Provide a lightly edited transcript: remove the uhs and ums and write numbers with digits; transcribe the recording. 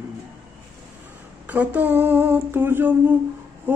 खता तो जब।